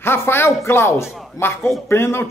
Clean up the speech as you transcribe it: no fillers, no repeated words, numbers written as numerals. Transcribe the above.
Raphael Claus marcou o pênalti.